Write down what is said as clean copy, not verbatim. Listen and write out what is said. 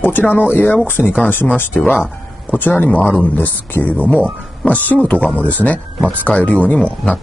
こちらの AirBox に関しましては、こちらにもあるんですけれども、SIM とかもですね、使えるようにもなっ